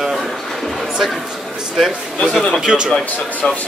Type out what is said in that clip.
Second step with the computer. Like.